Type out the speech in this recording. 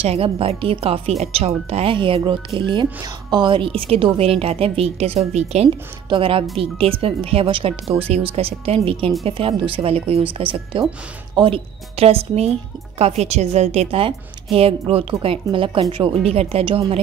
जाएगा, बट ये काफ़ी अच्छा होता है हेयर ग्रोथ के लिए। और इसके दो वेरिएंट आते हैं, वीकडेज़ और वीकेंड। तो अगर आप वीकडेज़ पे हेयर वॉश करते हो तो उसे यूज़ कर सकते हो एंड वीकेंड पे फिर आप दूसरे वाले को यूज़ कर सकते हो। और ट्रस्ट में काफ़ी अच्छे रिजल्ट देता है, हेयर ग्रोथ को मतलब कंट्रोल भी करता है। जो हमारे।